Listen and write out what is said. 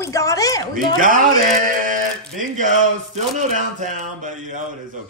We got it. We got it. Bingo. Still no downtown, but you know, it is okay.